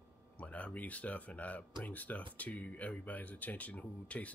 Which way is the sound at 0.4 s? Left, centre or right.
Left.